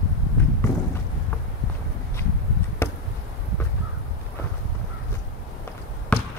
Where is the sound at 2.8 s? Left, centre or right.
Centre.